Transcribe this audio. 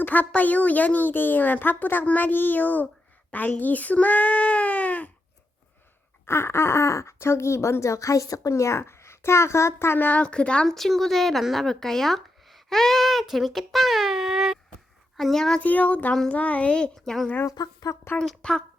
바빠요. 연예인들만 바쁘단 말이에요. 빨리 숨어. 저기 먼저 가 있었군요. 자, 그렇다면 그 다음 친구들 만나볼까요? 아, 재밌겠다. 안녕하세요. 남자의 양양 팍팍팍팍.